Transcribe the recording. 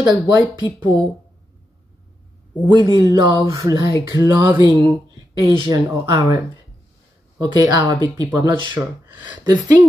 That white people really love, like loving Asian or Arab, okay, Arabic people. I'm not sure. The thing